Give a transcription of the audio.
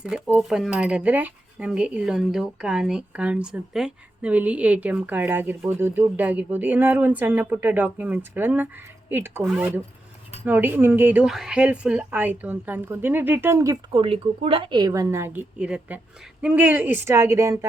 Open ಮಾಡಿದ್ರೆ ನಮಗೆ ಇಲ್ಲೊಂದು ಖಾನೆ ಕಾಣಿಸುತ್ತೆ. ನಾವಿಲ್ಲಿ ATM card ಆಗಿರ್ಬೋದು, ದುಡ್ಡಾಗಿರ್ಬೋದು, ಏನಾದ್ರು ಒಂದು ಸಣ್ಣ ಪುಟ್ಟ ಡಾಕ್ಯುಮೆಂಟ್ಸ್ಗಳನ್ನು ಇಟ್ಕೊಬೋದು. ನೋಡಿ, ನಿಮಗೆ ಇದು ಹೆಲ್ಪ್ಫುಲ್ ಆಯಿತು ಅಂತ ಅಂದ್ಕೊತೀನಿ. ರಿಟರ್ನ್ ಗಿಫ್ಟ್ ಕೊಡಲಿಕ್ಕೂ ಕೂಡ A1 ಆಗಿ ಇರುತ್ತೆ. ನಿಮಗೆ ಇದು ಇಷ್ಟ ಆಗಿದೆ ಅಂತ.